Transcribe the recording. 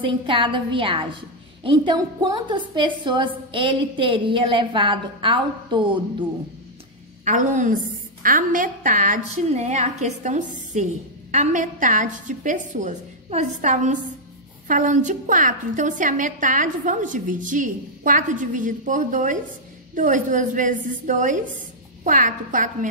Em cada viagem. Então, quantas pessoas ele teria levado ao todo? Alunos, a metade, né? A questão C, a metade de pessoas. Nós estávamos falando de 4. Então, se a metade, vamos dividir? 4 dividido por 2, 2, 2 vezes 2, 4. 4